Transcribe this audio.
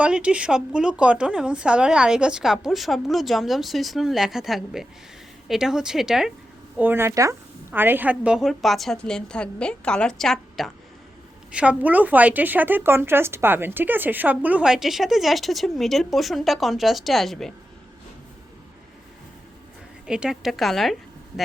কোয়ালিটির সবগুলো কটন এবং সালোয়ারে 2.5 গজ কাপড়, সবগুলো জমজম সুইস লোন লেখা থাকবে। এটা হচ্ছে এটার ওড়নাটা, 2.5 হাত বহর, 5 হাত লেন্থ থাকবে। কালার চারটা, সবগুলো হোয়াইটের সাথে কন্ট্রাস্ট পাবেন, ঠিক আছে? সবগুলো হোয়াইটের সাথে জাস্ট হচ্ছে মিডল পোর্শনটা কন্ট্রাস্টে আসবে। এটা একটা কালার।